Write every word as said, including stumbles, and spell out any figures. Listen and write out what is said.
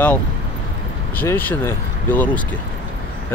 Женщины белорусские.